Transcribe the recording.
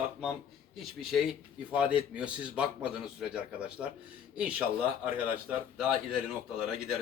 Atmam hiçbir şey ifade etmiyor. Siz bakmadığınız sürece arkadaşlar. İnşallah arkadaşlar daha ileri noktalara gideriz.